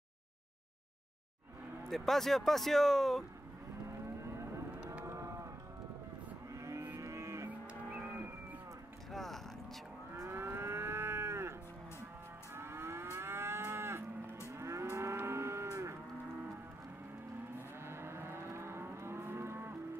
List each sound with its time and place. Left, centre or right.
1.9 s speech: centre
5.0 s livestock: right
6.5 s livestock: right
9.1 s cattle: centre
10.1 s livestock: right
12.5 s moo: right
17.6 s livestock: right